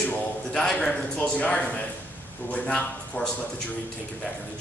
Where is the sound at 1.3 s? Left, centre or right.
Centre.